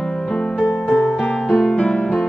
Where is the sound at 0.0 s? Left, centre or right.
Centre.